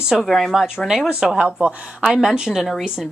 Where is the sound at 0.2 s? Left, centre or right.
Centre.